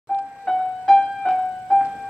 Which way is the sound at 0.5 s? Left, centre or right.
Centre.